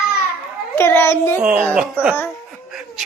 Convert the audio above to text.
Karanlık Allah. oldu.